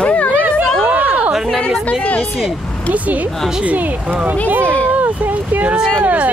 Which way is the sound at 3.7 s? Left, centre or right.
Right.